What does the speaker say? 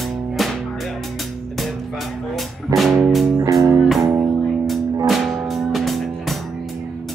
Yeah. And then 5, 4.